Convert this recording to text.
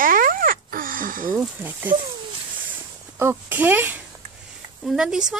Oh, like that. Okay. And then this one.